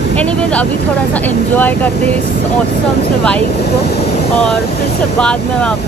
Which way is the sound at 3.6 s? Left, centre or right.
Left.